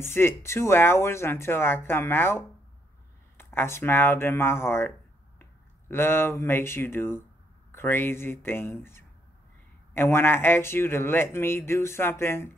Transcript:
Sit 2 hours until I come out? I smiled in my heart. Love makes you do crazy things. And when I ask you to let me do something,